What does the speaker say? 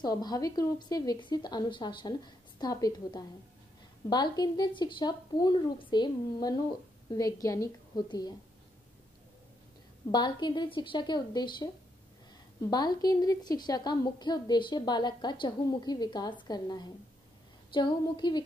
स्वाभाविक रूप से विकसित अनुशासन स्थापित होता है। बाल केंद्रित शिक्षा पूर्ण रूप से मनोवैज्ञानिक होती है। बाल केंद्रित शिक्षा के उद्देश्य। बाल केंद्रित शिक्षा का मुख्य उद्देश्य बालक का चहुमुखी विकास करना है। चहुमुखी।